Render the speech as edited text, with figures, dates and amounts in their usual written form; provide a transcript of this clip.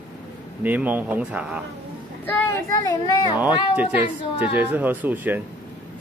柠檬红茶。对，这里面有。然后姐姐是喝素鲜。